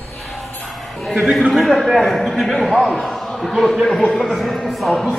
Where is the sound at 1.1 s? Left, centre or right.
Centre.